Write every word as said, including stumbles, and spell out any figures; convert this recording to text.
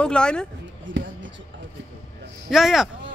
Ook lijnen? Ja, ja.